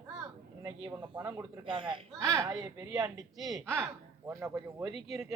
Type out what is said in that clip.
இன்னைக்கு இவங்க பணம் கொடுத்துருக்காங்க. தாயே பெரியாண்டிச்சு உன்னை கொஞ்சம் ஒதுக்கி இருக்க.